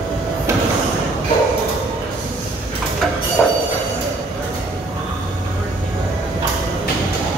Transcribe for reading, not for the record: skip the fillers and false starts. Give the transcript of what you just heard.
(no speech)